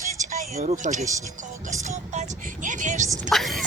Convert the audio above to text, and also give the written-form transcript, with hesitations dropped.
No rób tak jeszcze. Kogo skopać, nie wiesz, z której.